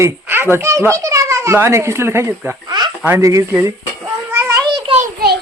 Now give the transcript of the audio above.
तुला तुला तुला अंडे किसलेले खायचेत का? अंडे किसलेले. मलाही खायचंय.